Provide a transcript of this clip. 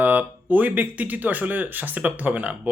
ওই ব্যক্তিটি তো আসলে শাস্তিপ্রাপ্ত হবে না।